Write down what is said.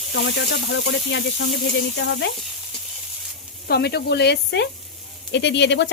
টমেটোটা ভালো করে পেঁয়াজের সঙ্গে ভেজে নিতে হবে। টমেটো গলে এসছে, এতে দিয়ে দেবো।